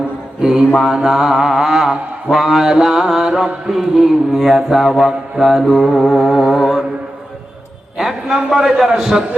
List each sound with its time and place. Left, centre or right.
0.4 s mantra: centre
7.9 s a sound: centre
8.9 s mantra: centre